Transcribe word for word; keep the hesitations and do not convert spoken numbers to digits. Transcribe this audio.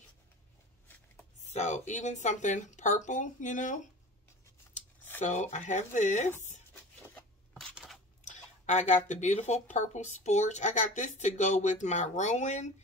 So even something purple, you know. So I have this. I got the beautiful purple sports. I got this to go with my Rowan.